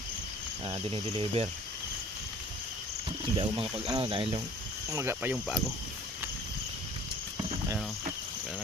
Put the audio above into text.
Dinideliver. Hindi ako makapag ano dahil yung maga pa yung paa ko. Ayan o.